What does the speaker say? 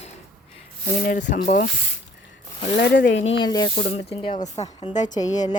അങ്ങനെയൊരു സംഭവം വളരെ ദയനീയല്ലേ കുടുംബത്തിന്റെ അവസ്ഥ. എന്താ ചെയ്യല്ലേ?